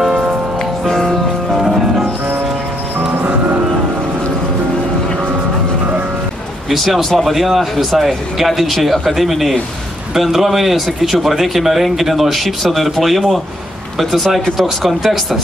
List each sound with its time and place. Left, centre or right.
0.0 s music: centre
0.8 s music: centre
1.5 s music: centre
3.3 s music: right
6.7 s a man's voice: centre
14.4 s speech: centre